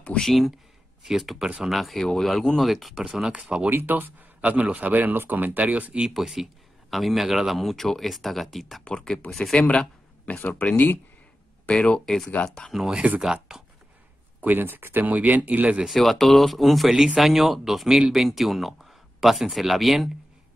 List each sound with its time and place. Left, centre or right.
0.2 s speech: centre
3.7 s speech: right
6.0 s speech: centre
8.8 s speech: centre
11.6 s speech: centre
12.9 s speech: right
13.2 s speech: centre
14.4 s speech: right
15.9 s speech: centre